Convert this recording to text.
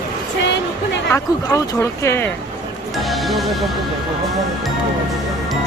아, 저렇게.